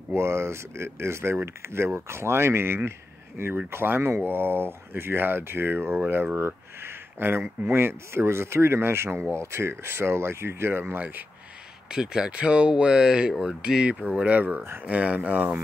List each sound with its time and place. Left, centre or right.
0.1 s speech: right
11.9 s speech: centre